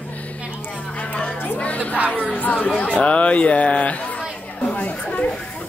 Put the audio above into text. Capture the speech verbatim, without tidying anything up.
Oh yeah.